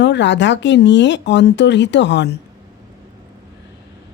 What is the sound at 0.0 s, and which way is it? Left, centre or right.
Speech, left.